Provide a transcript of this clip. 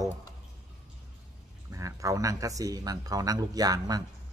นะฮะเผาหนังคัสซีมั่งเผาหนังลูกยางมั่ง